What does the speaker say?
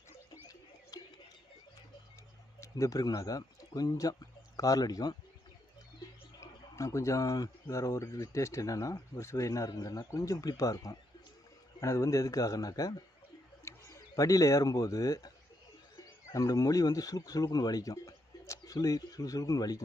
இது எப்படி இருக்குனாக்கா கொஞ்சம் காரில் அடிக்கும். கொஞ்சம் வேறு ஒரு டேஸ்ட் என்னென்னா, ஒரு சுவை என்ன இருக்குங்கன்னா கொஞ்சம் புளிப்பாக இருக்கும். ஆனால் அது வந்து எதுக்காகனாக்கா படியில் ஏறும்போது நம்மளுடைய மொழி வந்து சுருக்கு சுருக்குன்னு வலிக்கும், சுழு சுழு சுருக்குன்னு வலிக்கும்.